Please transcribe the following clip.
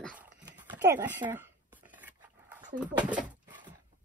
这个是重复。